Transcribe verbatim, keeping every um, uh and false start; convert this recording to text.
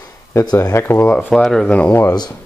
It's a heck of a lot flatter than it was.